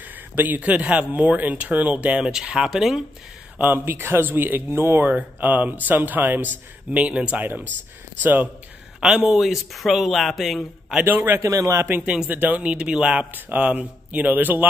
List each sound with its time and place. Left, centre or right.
0.0 s speech: right; by 3.0 s centre
3.5 s speech: right
5.1 s speech: right
9.0 s a man's voice: centre
11.3 s a man's voice: right
11.8 s speech: right